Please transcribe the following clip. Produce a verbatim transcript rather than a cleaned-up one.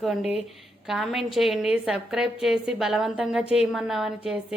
Comment చేయండి, subscribe చేసి బలవంతంగా చేయమన్నామని చేసి.